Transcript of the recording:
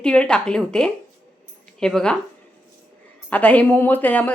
तीळ टाकले होते. हे बघा, आता हे मोमोज त्याच्यामध्ये.